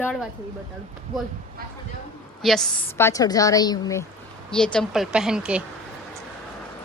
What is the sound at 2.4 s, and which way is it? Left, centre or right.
A woman's voice, centre.